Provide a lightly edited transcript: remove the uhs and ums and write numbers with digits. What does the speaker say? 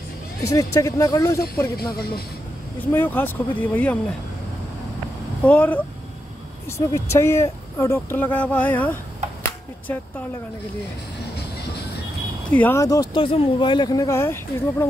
इसमें इच्छा कितना कर लो, इसे ऊपर कितना कर लो, इसमें ये खास खूबी दी भैया हमने। और इसमें पीछे ये डॉक्टर लगाया हुआ है यहाँ पीछे तार लगाने के लिए। तो यहाँ दोस्तों इसमें मोबाइल रखने का है, इसमें अपना।